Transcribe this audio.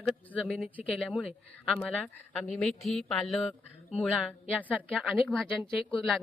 जमिनीची केल्यामुळे आम्ही मेथी, पालक, मुळा यासारख्या अनेक भाज्यांचे.